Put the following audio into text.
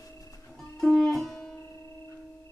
(no speech)